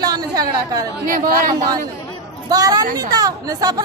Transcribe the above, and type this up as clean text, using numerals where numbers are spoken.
लाने झगड़ा कर। बारन नहीं था।